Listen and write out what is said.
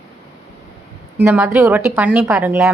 இந்த மாதிரி ஒரு வாட்டி பண்ணி பாருங்களேன்.